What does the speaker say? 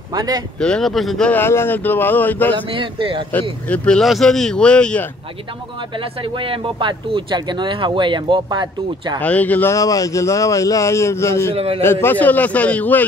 Mande. Te vengo a presentar a Alan el Trovador. Ahí está. Hola, mi gente, aquí. El pelado Zarigüeya. Aquí estamos con el pelado Zarigüeya en Bopatucha, el que no deja huella, en Bopatucha. A ver, que lo haga bailar ahí. El paso de la zarigüeya.